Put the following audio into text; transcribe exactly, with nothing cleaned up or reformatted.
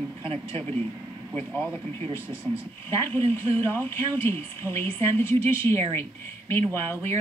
Connectivity with all the computer systems. That would include all counties, police, and the judiciary. Meanwhile, we are